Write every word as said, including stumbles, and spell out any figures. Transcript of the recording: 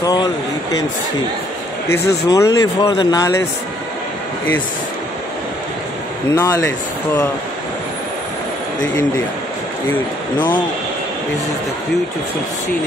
All you can see. This is only for the knowledge, is knowledge for the India. You know, this is the beautiful scenery.